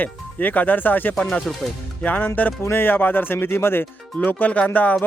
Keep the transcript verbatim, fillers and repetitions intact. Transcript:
एक हजार सहाशे पन्नास रुपये. यानंतर पुणे या बाजार समितीमध्ये लोकल कांदा आवक.